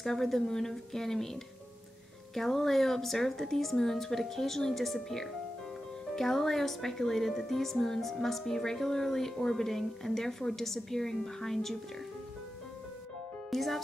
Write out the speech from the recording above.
Discovered the moon of Ganymede. Galileo observed that these moons would occasionally disappear. Galileo speculated that these moons must be regularly orbiting and therefore disappearing behind Jupiter. These